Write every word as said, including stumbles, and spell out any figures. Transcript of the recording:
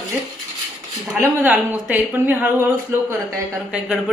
झालं माझं ऑलमोस्ट तयारी, पण मी हळूहळू स्लो करत आहे, कारण काही गडबड.